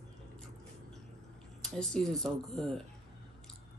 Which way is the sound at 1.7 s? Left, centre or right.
Centre.